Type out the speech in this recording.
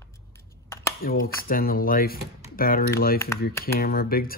It will extend the life, battery life of your camera big